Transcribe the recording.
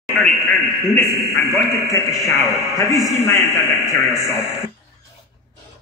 Ernie, Ernie, listen, I'm going to take a shower. Have you seen my antibacterial soap?